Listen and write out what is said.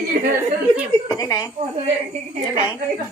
เป็นจังได เป็นจังได